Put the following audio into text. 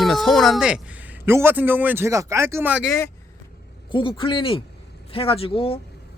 서운한데 요거 같은 경우엔 제가 깔끔하게 고급 클리닝 해가지고.